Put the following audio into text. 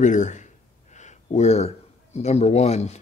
Where number one,